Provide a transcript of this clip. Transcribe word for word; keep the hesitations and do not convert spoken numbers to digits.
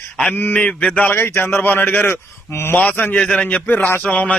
అన్ని విధాలుగా ఈ చంద్రబాబు నాయుడు గారు మోసం చేశారని చెప్పి రాష్ట్రంలో ఉన్న.